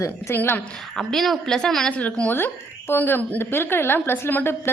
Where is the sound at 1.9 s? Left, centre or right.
Centre.